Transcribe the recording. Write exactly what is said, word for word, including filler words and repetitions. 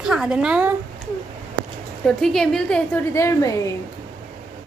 खा देना। तो ठीक है, मिलते हैं थोड़ी देर में।